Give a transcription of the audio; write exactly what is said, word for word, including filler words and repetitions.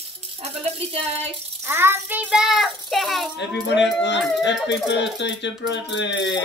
Have a lovely day. Happy birthday! Everybody at once. Happy birthday to Bradley.